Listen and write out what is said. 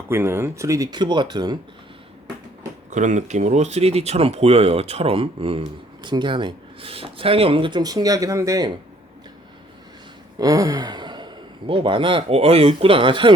갖고 있는 3D 큐브 같은 그런 느낌으로 3D처럼 보여요. 처럼. 신기하네. 사양이 없는 게 좀 신기하긴 한데, 뭐 많아. 여기 있구나. 아, 사양.